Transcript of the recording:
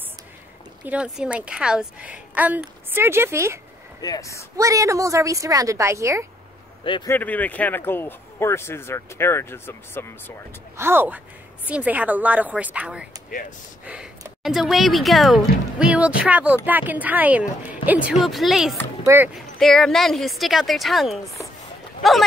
They don't seem like cows. Sir Jiffy? Yes? What animals are we surrounded by here? They appear to be mechanical horses or carriages of some sort. Oh, seems they have a lot of horsepower. Yes. And away we go. We will travel back in time into a place where there are men who stick out their tongues. Oh my